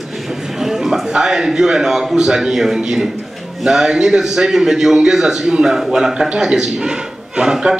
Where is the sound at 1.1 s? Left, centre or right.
Centre.